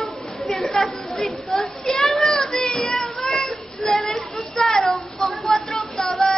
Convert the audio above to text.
Mientras sus hijos se arrodillaban, le destrozaron con cuatro caballos.